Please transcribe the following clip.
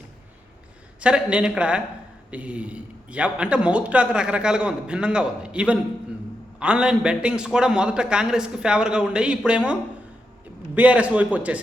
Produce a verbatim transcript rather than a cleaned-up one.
సరే, నేను ఇక్కడ ఈ అంటే మౌత్ టాక్ రకరకాలుగా ఉంది, భిన్నంగా ఉంది. Even online bettings కూడా మొదట కాంగ్రెస్కి ఫేవర్గా ఉండేవి, ఇప్పుడేమో బీఆర్ఎస్ వైపు వచ్చేసాయి.